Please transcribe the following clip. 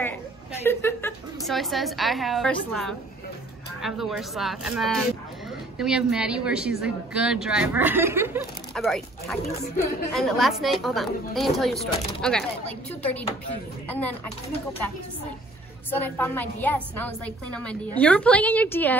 So it says I have worst laugh. I have the worst laugh. And then we have Maddie, where she's a good driver. I brought Takis. And last night, hold on, I need to tell you a story. Okay. At like 2:30 to pee, and then I couldn't go back to sleep. So then I found my DS, and I was like playing on my DS. You were playing on your DS?